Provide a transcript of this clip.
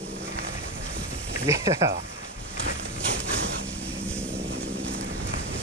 Yeah.